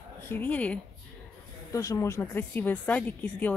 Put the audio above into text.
Хивири тоже можно красивые садики сделать.